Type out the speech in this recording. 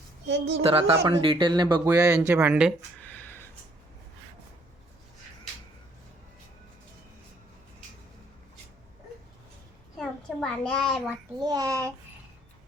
तर आता आपण डिटेलने बघूया यांचे भांडे. हे आमचे भांडे आहे, बाटली आहे.